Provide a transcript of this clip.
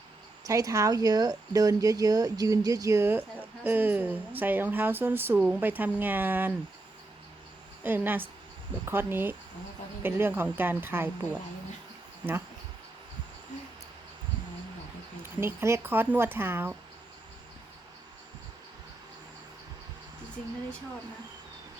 ใช้เท้าเยอะ เดินเยอะๆ ยืนเยอะ ใส่รองเท้า ๆ เออ ส้นสูง ใส่รองเท้าส้นสูงไปทำงาน เออน่าคอร์สนี้เป็นเรื่องของการคลายปวดเนาะอันนี้เขาเรียกคอร์สนวดเท้า จริงๆไม่ได้ชอบนะ